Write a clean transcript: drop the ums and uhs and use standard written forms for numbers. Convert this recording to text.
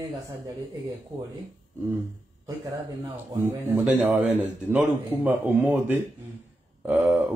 Surgery ĩgekwo rĩ? Twaikara thĩ nao on Wednesday. Mũthenya wa Wednesday, no rĩu kuma ũmũthĩ.